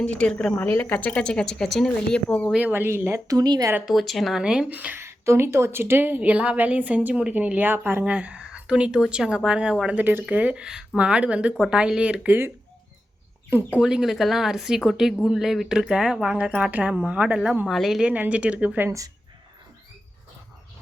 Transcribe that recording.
பெஞ்சிட்டு இருக்கிற மழையில் கச்ச கச்ச கச்ச கச்சன்னு வெளியே போகவே வழி இல்லை. துணி வேறு துவைச்சேன் நான். துணி துவைச்சிட்டு எல்லா வேலையும் செஞ்சு முடிக்கணும் இல்லையா? பாருங்கள், துணி துவைச்சி அங்கே பாருங்கள் உடந்துட்டு இருக்குது. மாடு வந்து கொட்டாயிலே இருக்குது. கோழிங்களுக்கெல்லாம் அரிசி கொட்டி கூண்டிலே விட்டுருக்கேன். வாங்க காட்டுறேன். மாடெல்லாம் மழையிலே நனைஞ்சிட்டு இருக்குது ஃப்ரெண்ட்ஸ்.